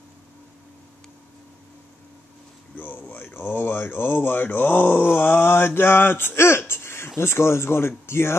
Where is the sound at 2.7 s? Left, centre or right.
Left.